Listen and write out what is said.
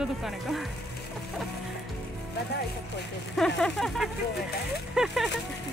दुकान आहे का? बता, ऐसा खोलते.